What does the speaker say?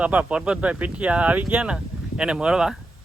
આપણા પરબતભાઈ પીઠિયા આવી ગયા ને એને મળવા.